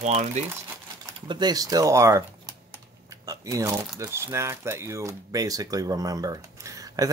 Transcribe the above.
Quantities, but they still are, you know, the snack that you basically remember. I